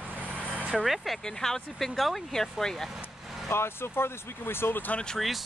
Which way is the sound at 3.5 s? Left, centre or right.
Left.